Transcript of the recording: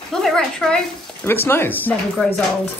A little bit retro. It looks nice. Never grows old.